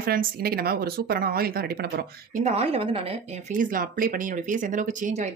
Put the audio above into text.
Friends, இன்றைக்கி நம்ம ஒரு சூப்பரான ஆயில் தான் ரெடி பண்ண போகிறோம். இந்த ஆயிலை வந்து நான் என் ஃபேஸில் அப்ளை பண்ணி என்னோடய ஃபேஸ் எந்த அளவுக்கு சேஞ்ச் ஆயிருக்கு.